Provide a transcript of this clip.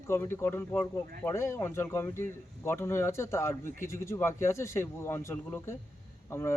Committee গঠন পরে অঞ্চল কমিটি গঠন হয়ে আছে, তার কিছু কিছু বাকি আছে, সেই অঞ্চলগুলোকে আমরা।